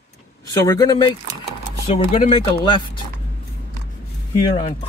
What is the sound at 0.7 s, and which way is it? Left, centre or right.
Speech, centre.